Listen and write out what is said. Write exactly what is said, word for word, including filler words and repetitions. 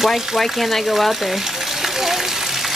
Why, why can't I go out there?